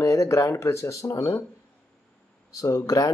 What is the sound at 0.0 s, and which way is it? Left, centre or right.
Speech, left.